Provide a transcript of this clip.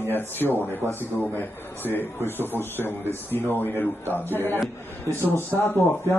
Rassegnazione, quasi come se questo fosse un destino ineluttabile. E sono stato a fianco.